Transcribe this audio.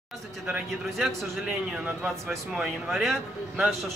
Здравствуйте, дорогие друзья! К сожалению, на 28 января наша